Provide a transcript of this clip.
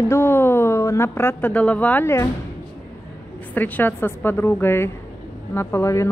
Иду на Прато делла Валле встречаться с подругой на половину.